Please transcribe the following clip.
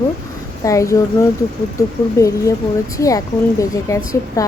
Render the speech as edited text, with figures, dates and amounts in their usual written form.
তাই জন্য দুপুর দুপুর বেরিয়ে পড়েছি। এখন বেজে গেছে প্রায়।